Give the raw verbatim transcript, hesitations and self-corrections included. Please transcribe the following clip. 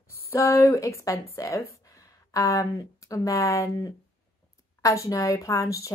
So expensive. Um, and then, as you know, plans change.